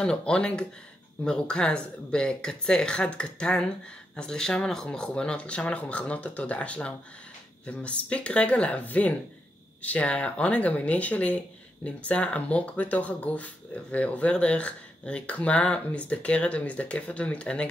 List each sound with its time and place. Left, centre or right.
0.0 s speech: centre